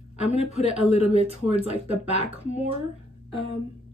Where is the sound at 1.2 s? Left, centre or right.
Centre.